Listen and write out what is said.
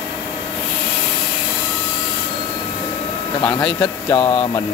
Các bạn thấy thích cho mình.